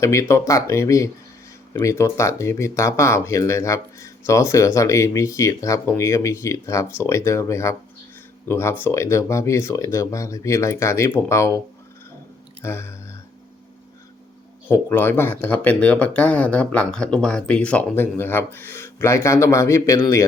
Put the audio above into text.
จะมีตัวตัดนี่พี่ จะมีตัวตัดนี่พี่ตาเปล่าเห็นเลยครับสอเสือสระอีมีขีดนะครับ ตรงนี้ก็มีขีดนะครับ สวยเดิมเลยครับ ดูครับสวยเดิมมากพี่สวยเดิมมากเลยพี่รายการนี้ผมเอา600 บาทนะครับ เป็นเนื้อปากก้านะครับ หลังหนุมานปี21นะครับ รายการต่อมาพี่เป็นเหรียญ